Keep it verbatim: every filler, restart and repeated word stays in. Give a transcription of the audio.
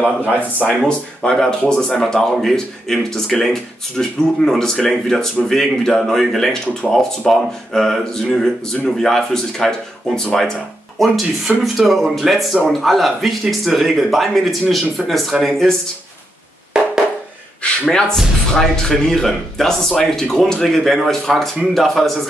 Reiz es sein muss, weil bei Arthrose es einfach darum geht, eben das Gelenk zu durchbluten und das Gelenk wieder zu bewegen, wieder neue Gelenkstruktur aufzubauen, äh, Synovialflüssigkeit und so weiter. Und die fünfte und letzte und allerwichtigste Regel beim medizinischen Fitnesstraining ist: schmerzfrei trainieren. Das ist so eigentlich die Grundregel, wenn ihr euch fragt, hm, darf er das jetzt